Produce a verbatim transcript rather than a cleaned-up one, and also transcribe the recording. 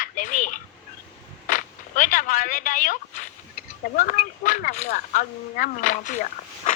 เลยพี่ เฮ้ยแต่พอเล่นได้อยุ แต่ว่าแม่งโคตรแหลกเลยอะเอาจริงๆนะมุมมองพี่อะ